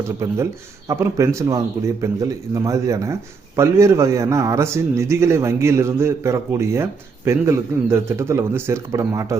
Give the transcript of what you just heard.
பெண்கள், அப்புறம் பென்ஷன் வாங்கக்கூடிய பெண்கள், இந்த மாதிரியான பல்வேறு வகையான அரசின் நிதிகளை வங்கியிலிருந்து பெறக்கூடிய பெண்களுக்கு இந்த திட்டத்தில் வந்து சேர்க்கப்பட மாட்டாது.